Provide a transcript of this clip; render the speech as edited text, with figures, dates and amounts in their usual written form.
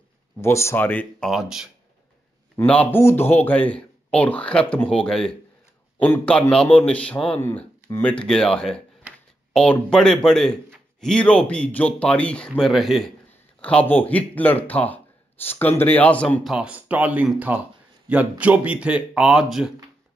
वो सारे आज नाबूद हो गए और ख़त्म हो गए। उनका नामो निशान मिट गया है। और बड़े बड़े हीरो भी जो तारीख में रहे, ख्वाह वो हिटलर था, सिकंदर आज़म था, स्टालिन था या जो भी थे, आज।